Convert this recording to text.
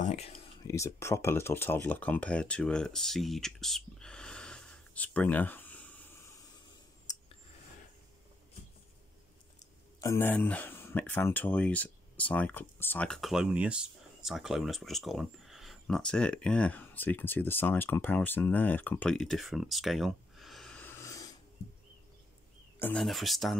Back, he's a proper little toddler compared to a Siege Springer. And then Mechfan Toys Cyclonus, we'll just call him. And that's it, yeah. So you can see the size comparison there, completely different scale. And then if we stand